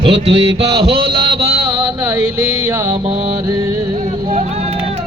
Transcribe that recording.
ও তুই বাহুলা বানাইলি আমারে।